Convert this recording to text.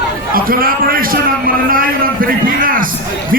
A collaboration ng Mananayon ng Pilipinas.